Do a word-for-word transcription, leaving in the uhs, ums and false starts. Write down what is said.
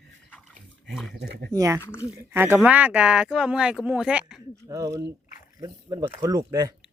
เนี่ยหากะมากะคือว่าเมื่อยก็หมู่แท้ เออมันมันมันแบบคนลุกเด้.